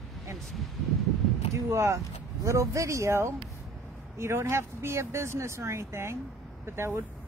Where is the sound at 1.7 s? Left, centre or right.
Right.